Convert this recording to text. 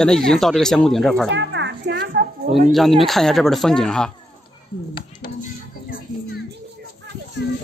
现在已经到这个仙姑顶这块了，我让你们看一下这边的风景哈。